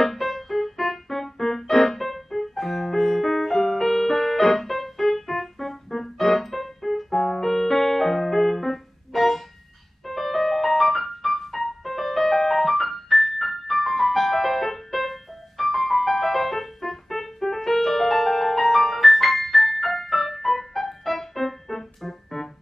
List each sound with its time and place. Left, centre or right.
0.0 s music: centre